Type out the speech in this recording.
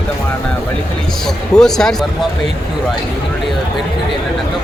விதமான வலிகளையும் ஓ sir. Burma pain cure oil. இதனுடைய benefit என்னென்னாக்கா.